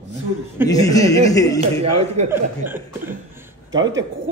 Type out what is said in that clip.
そうですね。やめてください。大体ここ。